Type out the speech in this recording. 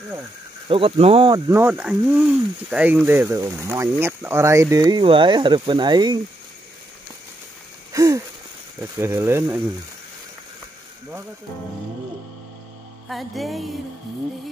Tuh kot nod nod anjing cek aing teh tuh monyet orai deui wae hareupeun aing. Keheuleun anjing. I dare you to.